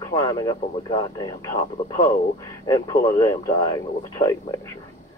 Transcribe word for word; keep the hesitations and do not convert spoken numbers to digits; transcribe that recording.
Climbing up on the goddamn top of the pole and pulling a damn diagonal with a tape measure.